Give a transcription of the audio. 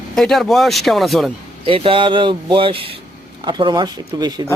এটার বয়স কেমন আছে বলেন? এটার বয়স 18 মাস, একটু বেশি।